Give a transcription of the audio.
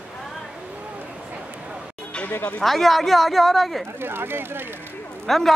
ये देख अभी आगे आगे आगे और आगे। आगे इधर आइए। मैम।